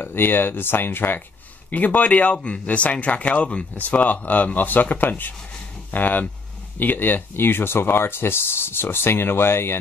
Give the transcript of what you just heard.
The soundtrack. You can buy the album, the soundtrack album as well, of Sucker Punch. You get the usual sort of artists sort of singing away.